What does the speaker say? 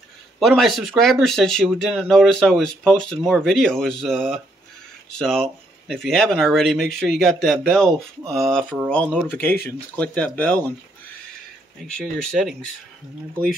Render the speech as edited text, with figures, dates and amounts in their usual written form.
One of my subscribers said she didn't notice I was posting more videos. So if you haven't already, make sure you got that bell for all notifications. Click that bell and make sure your settings. I believe.